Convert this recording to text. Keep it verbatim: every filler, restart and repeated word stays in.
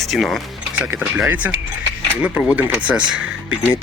Стіна, всяке трапляється. І ми проводимо процес підняття.